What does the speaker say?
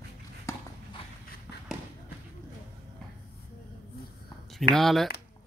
Finale.